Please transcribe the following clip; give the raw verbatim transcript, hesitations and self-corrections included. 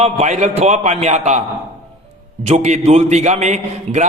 Viral થવા પામ્યા હતા. જો કે દોલતી ગામે ગ્રામ